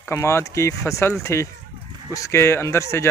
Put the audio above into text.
कमाद की फसल थी उसके अंदर से।